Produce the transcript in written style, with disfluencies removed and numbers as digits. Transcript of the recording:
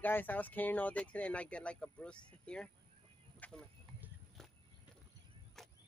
Guys, I was carrying all day today and I get like a bruise here.